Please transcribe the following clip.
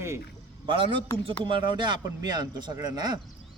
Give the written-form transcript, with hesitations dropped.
बाळांनो, तुमचं तुम्हाला राहू द्या, आपण मी आणतो सगळ्यांना.